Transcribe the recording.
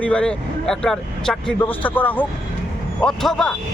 পরিবারে একটা চাকরির ব্যবস্থা করা হোক, অথবা।